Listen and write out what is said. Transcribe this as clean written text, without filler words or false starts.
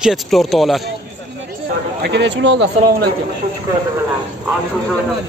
Ketibdi o'rtoqlar. Aka, necha pul oldi? Assalomu alaykum.